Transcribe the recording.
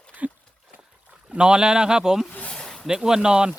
นอนแล้วนะครับผม เด็กอ้วนนอน